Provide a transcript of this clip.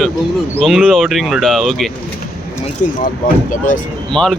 Bengaluru outer ring రోడా? Okay. మంచిగా mall, బాగా Jabardasth. Mall.